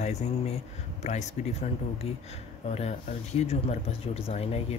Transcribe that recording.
Sizing में price भी different होगी। और ये जो हमारे पास जो डिज़ाइन है ये।